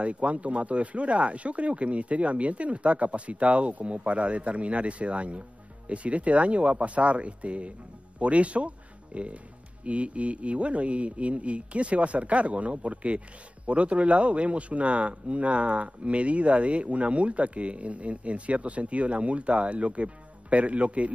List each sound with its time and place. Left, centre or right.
0.0 s speech: right